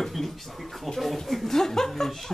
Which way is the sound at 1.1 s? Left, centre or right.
Centre.